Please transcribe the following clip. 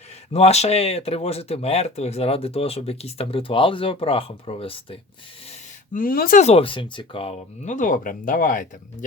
Ну, а ще тривожити мертвих заради того, щоб якийсь там ритуал з його прахом провести. Ну, це зовсім цікаво. Ну, добре, давайте.